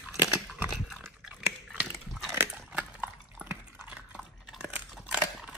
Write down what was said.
(no speech)